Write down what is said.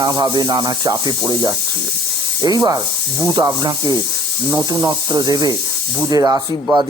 নানাভাবে নানা চাপে পড়ে যাচ্ছিলেন। এইবার বুধ আপনাকে নতুনত্ব দেবে। বুধের আশীর্বাদ।